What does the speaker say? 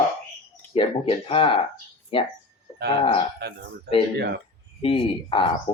เขียนผมเขียนถ้าเนี่ยถ้า เป็นที่อาบ